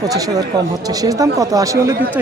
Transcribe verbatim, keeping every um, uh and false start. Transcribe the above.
পঁচিশ হাজার কম হচ্ছে। শেষ দাম কত? আশি হলে দিচ্ছে।